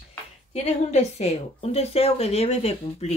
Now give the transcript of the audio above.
Tienes un deseo que debes de cumplir.